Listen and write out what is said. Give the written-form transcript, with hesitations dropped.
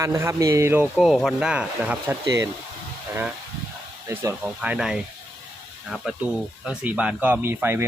นะครับมีโลโก้ Honda นะครับชัดเจนนะฮะ ในส่วนของภายใน นะครับประตูทั้ง 4 บานก็มีไฟ